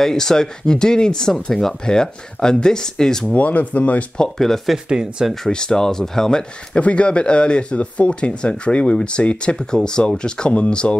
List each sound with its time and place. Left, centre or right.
0.0 s speech: centre
3.3 s speech: left
4.7 s speech: centre
5.5 s speech: centre
6.7 s speech: left